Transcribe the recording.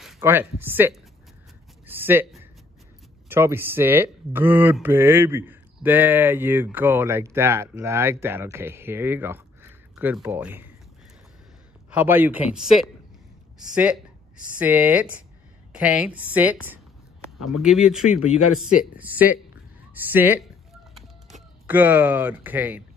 Go ahead. Sit. Sit. Toby, sit. Good baby. There you go. Like that. Like that. Okay, here you go. Good boy. How about you, Kane? Sit. Sit. Sit. Kane, sit. I'm going to give you a treat, but you got to sit. Sit. Sit. Good, Kane.